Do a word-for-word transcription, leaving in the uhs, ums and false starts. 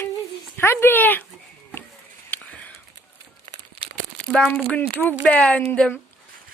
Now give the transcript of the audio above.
Hadi. Ben bugün çok beğendim.